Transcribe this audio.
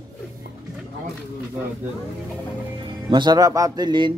Masarap, Ate Lynn.